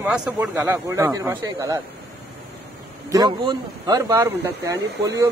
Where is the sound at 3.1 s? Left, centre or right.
Centre.